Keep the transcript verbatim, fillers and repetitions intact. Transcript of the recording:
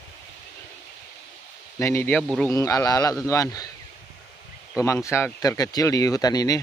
Nah, ini dia burung ala-ala teman-teman, pemangsa terkecil di hutan ini.